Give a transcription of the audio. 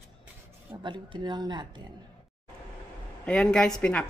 Babalutin lang natin. Ayan guys,